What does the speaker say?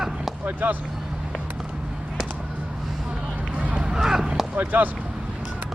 Right, Tusk. Right, Tusk.